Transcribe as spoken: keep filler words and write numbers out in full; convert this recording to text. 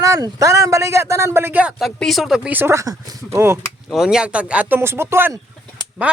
Tanan, tanan baliga, tanan baliga. Tag piso, tag piso ra. Oh, oh nya tag ato mo Butuan.